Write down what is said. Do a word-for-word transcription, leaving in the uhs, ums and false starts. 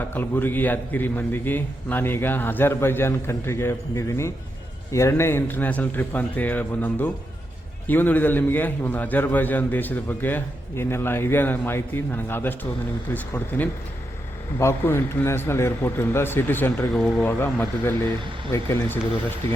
ಕಲಬುರಗಿ, ಯಾದಗಿರಿ ಮಂದಿಗೆ. ನಾನೀಗ ಅಜರ್ಬೈಜಾನ್ ಕಂಟ್ರಿಗೆ ಬಂದಿದ್ದೀನಿ. ಎರಡನೇ ಇಂಟರ್ನ್ಯಾಷನಲ್ ಟ್ರಿಪ್ ಅಂತ ಹೇಳ್ಬೋದು ನಂದು. ಈ ಒಂದು ವಿಡಿಯೋದಲ್ಲಿ ನಿಮಗೆ ಈ ಒಂದು ಅಜರ್ಬೈಜಾನ್ ದೇಶದ ಬಗ್ಗೆ ಏನೆಲ್ಲ ಇದೆ ಅನ್ನೋ ಮಾಹಿತಿ ನನಗೆ ಆದಷ್ಟು ನಿಮಗೆ ತಿಳಿಸ್ಕೊಡ್ತೀನಿ. ಬಾಕು ಇಂಟರ್ನ್ಯಾಷನಲ್ ಏರ್ಪೋರ್ಟಿಂದ ಸಿಟಿ ಸೆಂಟ್ರಿಗೆ ಹೋಗುವಾಗ ಮಧ್ಯದಲ್ಲಿ ವೆಹಿಕಲ್ ನಿಲ್ಲಿಸಿದ್ರು ರೆಸ್ಟಿಗೆ.